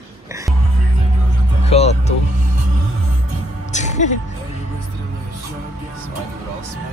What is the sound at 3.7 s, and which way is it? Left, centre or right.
Music, left.